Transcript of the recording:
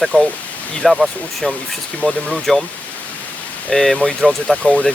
Taką i dla Was uczniom, i wszystkim młodym ludziom, moi drodzy, taką.